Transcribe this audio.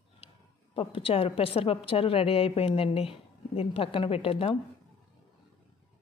పప్పుచారు, పెసరపప్పుచారు రెడీ అయిపోయిందండి. దీన్ని పక్కన పెట్టేద్దాం.